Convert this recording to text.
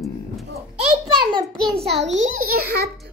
Ik ben een prins Ali. Ik heb